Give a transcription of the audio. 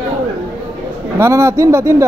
না না না, তিনটা তিনটা।